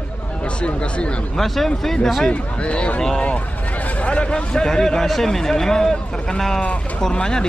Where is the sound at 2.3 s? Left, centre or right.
Left.